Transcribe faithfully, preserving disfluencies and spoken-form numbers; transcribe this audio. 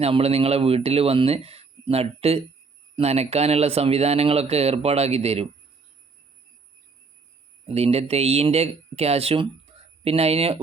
നമ്മൾ നിങ്ങളെ വീട്ടിൽ വന്ന് നട്ട് നനയ്ക്കാനുള്ള സംവിധാനങ്ങളൊക്കെ ഏർപ്പാടാക്കി തരും. ഇതിന്റെ തെയ്യിന്റെ ക്യാഷും പിന്നെ അതിന്.